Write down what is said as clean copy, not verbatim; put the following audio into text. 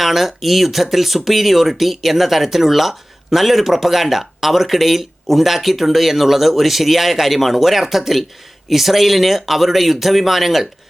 ആണ് ഈ യുദ്ധത്തിൽ സുപ്പീരിയോറിറ്റി എന്ന തരത്തിലുള്ള നല്ലൊരു പ്രൊപ്പഗാൻഡ അവർക്കിടയിൽ ഉണ്ടാക്കിയിട്ടുണ്ട് എന്നുള്ളത് ഒരു ശരിയായ കാര്യമാണ്. ഒരർത്ഥത്തിൽ ഇസ്രയേലിന് അവരുടെ യുദ്ധവിമാനങ്ങൾ